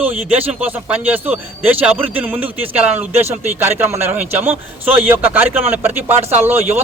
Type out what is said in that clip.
ఈ దేశం కోసం పనిచేస్తూ దేశ అభివృద్ధిని ముందుకు తీసుకెళ్లాలనే ఉద్దేశంతో ఈ కార్యక్రమం నిర్వహించాము. సో ఈ యొక్క కార్యక్రమాన్ని ప్రతి పాఠశాలలో యువ